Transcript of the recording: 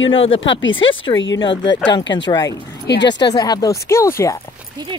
You know the puppy's history, you know that Duncan's right. He just doesn't have those skills yet. He just